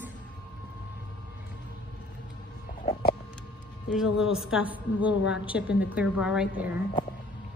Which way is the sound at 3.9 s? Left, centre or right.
Centre.